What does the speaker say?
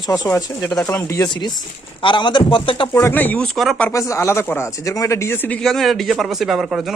600 আছে, যেটা দেখালাম ডিজে সিরিজ। আর আমাদের প্রত্যেকটা প্রোডাক্ট না ইউজ করার পারপাসে আলাদা করা আছে, যেরকম এটা ডিজে সিরিজ আছে, এটা ডিজে পারপাসে ব্যবহার করার জন্য।